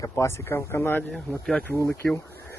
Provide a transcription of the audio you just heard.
Пасіка в Канаді на 5 вуликів.